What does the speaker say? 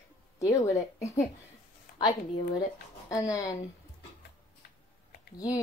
Deal with it. I can deal with it. And then you.